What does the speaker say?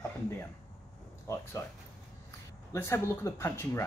Up and down, like so. Let's have a look at the punching